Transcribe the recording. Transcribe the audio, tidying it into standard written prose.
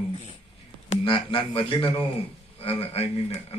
ನಾನು ಮೊದ್ಲಿಂದನೂ, I mean.